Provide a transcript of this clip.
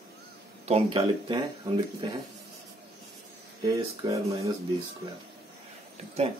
तो हम क्या लिखते हैं, हम लिखते हैं a square minus b square लिखते हैं।